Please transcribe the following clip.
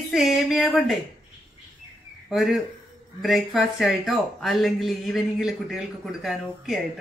സേമിയ കൊണ്ടേ ഒരു ബ്രേക്ക്ഫാസ്റ്റ് ആയിട്ടോ അല്ലെങ്കിൽ ഈവനിങ്ങിൽ കുട്ടികൾക്ക് കൊടുക്കാനോ ഒക്കെ ആയിട്ടോ.